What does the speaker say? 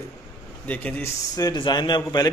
देखें जी, इस डिज़ाइन में आपको पहले।